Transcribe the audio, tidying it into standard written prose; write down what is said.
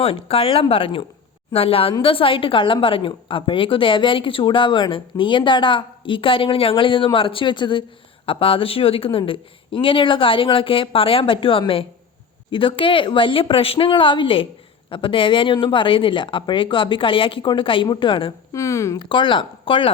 മോൻ കള്ളം പറഞ്ഞു, നല്ല അന്തസ്സായിട്ട് കള്ളം പറഞ്ഞു. അപ്പോഴേക്കും ദേവയാനിക്ക് ചൂടാവുകയാണ്. നീ എന്താടാ ഈ കാര്യങ്ങൾ ഞങ്ങളിൽ നിന്ന് മറച്ചു വെച്ചത്? അപ്പോൾ ആദർശ് ചോദിക്കുന്നുണ്ട്, ഇങ്ങനെയുള്ള കാര്യങ്ങളൊക്കെ പറയാൻ പറ്റുമോ അമ്മേ? ഇതൊക്കെ വലിയ പ്രശ്നങ്ങളാവില്ലേ? അപ്പോൾ ദേവയാനി ഒന്നും പറയുന്നില്ല. അപ്പോഴേക്കും അഭി കളിയാക്കിക്കൊണ്ട് കൈമുട്ടുകയാണ്. കൊള്ളാം കൊള്ളാം.